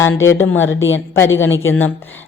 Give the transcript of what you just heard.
Standard Meridian പരിഗണിക്കുന്നു.